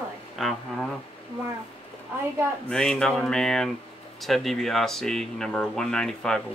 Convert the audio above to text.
Oh, I don't know. Wow. I got Million Dollar Man, Ted DiBiase, number 195 of